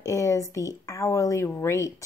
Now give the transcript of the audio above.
Is the hourly rate.